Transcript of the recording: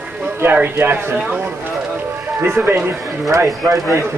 Gary Jackson. This will be an interesting race. Both these.